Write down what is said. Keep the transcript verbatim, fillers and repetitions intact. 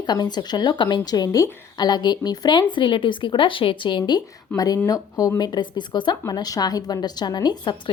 Comment సెక్షన్లో comment చేయండి. అలాగే మీ ఫ్రెండ్స్, రిలేటివ్స్కి కూడా షేర్ చేయండి. మరెన్నో home made recipes కోసం మన షాహిద్ వండర్స్ ఛానల్ని సబ్స్క్రైబ్.